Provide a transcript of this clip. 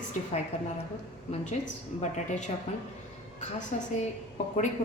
65 करणार आहोत. म्हणजेच बटाट्याचे आपण खास असे पकोडे.